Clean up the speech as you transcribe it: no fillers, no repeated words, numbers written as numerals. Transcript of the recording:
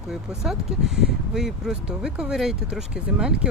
Посадки. Ви її просто виковиряєте трошки земельки.